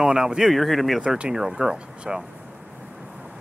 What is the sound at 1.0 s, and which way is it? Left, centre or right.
Speech, centre.